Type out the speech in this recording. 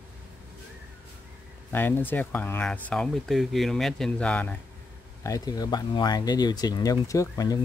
Đấy, nó sẽ khoảng 64 km/h này. Đấy, thì các bạn ngoài cái điều chỉnh nhông trước và nhông.